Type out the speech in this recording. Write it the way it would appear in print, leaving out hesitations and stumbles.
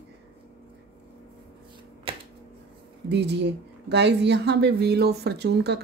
दीजिए। गाइज यहाँ पे व्हील ऑफ फॉर्चून का।